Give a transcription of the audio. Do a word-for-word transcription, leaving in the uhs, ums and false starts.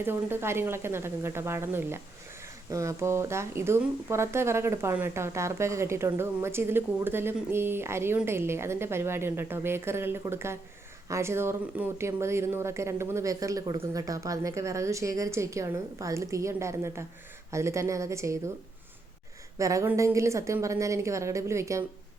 ആയതുകൊണ്ട് കാര്യങ്ങളൊക്കെ നടക്കും കേട്ടോ, പാടൊന്നുമില്ല. അപ്പോൾ ദാ ഇതും പുറത്തെ വിറകടുപ്പാണ് കേട്ടോ. ടാർപ്പൊക്കെ കെട്ടിയിട്ടുണ്ട്. ഉമ്മച്ചി ഇതിൽ കൂടുതലും ഈ അരിയുണ്ടയില്ലേ അതിന്റെ പരിപാടിയുണ്ട് കേട്ടോ. ബേക്കറികളിൽ കൊടുക്കാൻ ആഴ്ചതോറും നൂറ്റി അമ്പത് ഇരുന്നൂറൊക്കെ രണ്ട് മൂന്ന് ബേക്കറിയിൽ കൊടുക്കും കേട്ടോ. അപ്പോൾ അതിനൊക്കെ വിറക് ശേഖരിച്ച് വയ്ക്കുകയാണ്. അപ്പോൾ അതിൽ തീ ഉണ്ടായിരുന്നു കേട്ടോ, അതിൽ തന്നെ അതൊക്കെ ചെയ്തു. വിറകുണ്ടെങ്കിൽ സത്യം പറഞ്ഞാൽ എനിക്ക് വിറകടുപ്പിൽ വെക്കാൻ.